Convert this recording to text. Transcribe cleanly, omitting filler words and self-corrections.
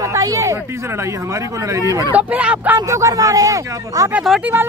बताइए। अथॉरिटी से लड़ाई है, हमारी कोई लड़ाई नहीं है मैडम। तो फिर आप काम क्यों करवा रहे हैं? आप अथॉरिटी वालों।